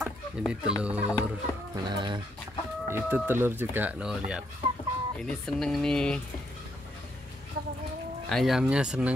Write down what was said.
Ini telur. Nah, itu telur juga. No, lihat. Ini seneng nih. Ayamnya seneng.